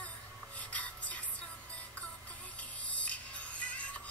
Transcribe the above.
갑작스런 내 고백이.